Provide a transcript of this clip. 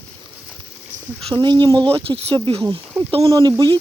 Так що нині молотять все бігом. Хоч то воно не боїться.